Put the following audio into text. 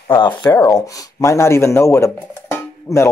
ferrule might not even know what a metal